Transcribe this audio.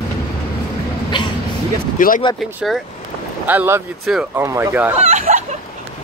You like my pink shirt? I love you too. Oh my god.